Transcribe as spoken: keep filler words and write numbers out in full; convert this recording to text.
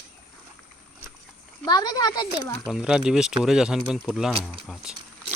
बाबऱ्याच्या हातात देवा. पंधरा G B storage असान पण पुरला नाही माका आज.